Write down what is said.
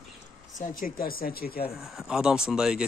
Sen çek dersen çekerim. Adamsın dayı.